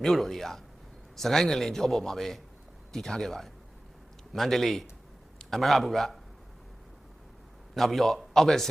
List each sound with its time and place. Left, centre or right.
0.0 s a man's voice: centre
7.7 s a man's voice: centre